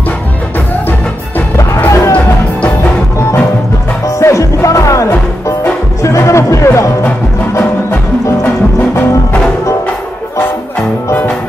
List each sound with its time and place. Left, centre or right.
1.9 s music: left
4.2 s music: left